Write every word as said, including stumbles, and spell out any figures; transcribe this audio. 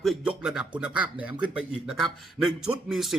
เพื่อยกระดับคุณภาพแหนมขึ้นไปอีกนะครับหนึ่งชุดมี